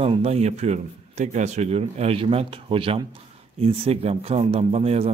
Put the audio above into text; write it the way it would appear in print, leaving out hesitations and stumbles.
Kanalından yapıyorum. Tekrar söylüyorum. Ercüment Hocam Instagram kanalından bana yazan.